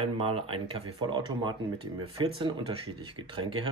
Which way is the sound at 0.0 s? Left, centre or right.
Centre.